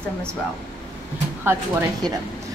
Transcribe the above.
As well, hot water heater.